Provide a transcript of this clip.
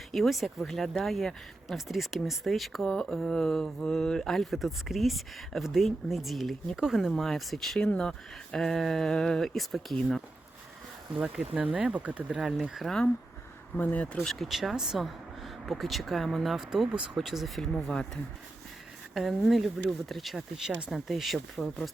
І ось як виглядає австрійське містечко в Альпи тут скрізь в день неділі. Нікого немає, все чинно і спокійно. Блакитне небо, катедральний храм. У мене трошки часу, поки чекаємо на автобус, хочу зафільмувати. Не люблю витрачати час на те, щоб просто.